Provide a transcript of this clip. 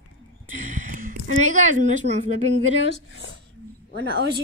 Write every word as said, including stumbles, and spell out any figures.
I know you guys miss my flipping videos. When I was